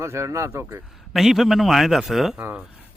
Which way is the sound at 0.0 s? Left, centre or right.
Right.